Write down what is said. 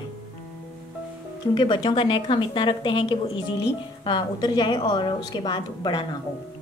क्योंकि बच्चों का नेक हम इतना रखते हैं कि वो इजीली उतर जाए और उसके बाद बड़ा ना हो।